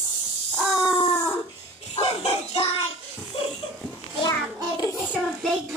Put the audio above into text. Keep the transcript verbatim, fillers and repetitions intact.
Oh, oh my God. Yeah, it's a picture of a big.